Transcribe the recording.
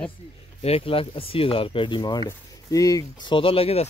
1,80,000 रुपये डिमांड है। ये सौदा लगे।